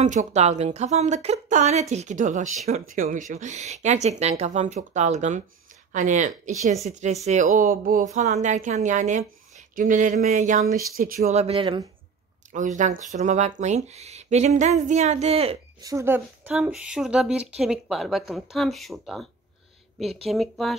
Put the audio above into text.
Çok dalgın. Kafamda 40 tane tilki dolaşıyor diyormuşum. Gerçekten kafam çok dalgın. Hani işin stresi, o bu falan derken yani cümlelerimi yanlış seçiyor olabilirim. O yüzden kusuruma bakmayın. Belimden ziyade şurada, tam şurada bir kemik var. Bakın tam şurada bir kemik var.